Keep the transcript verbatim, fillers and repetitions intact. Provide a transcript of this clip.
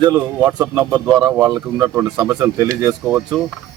ప్రజలు WhatsApp number ద్వారా వాళ్ళకు ఉన్నటువంటి సమస్యను తెలియజేసుకోవచ్చు.